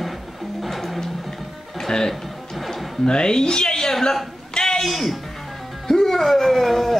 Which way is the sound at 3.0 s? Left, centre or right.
Left.